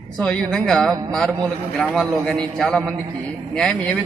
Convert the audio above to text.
So ఈ విధంగా మారుమూల గ్రామాల్లో కానీ చాలా మందికి న్యాయం ఏ విధంగా.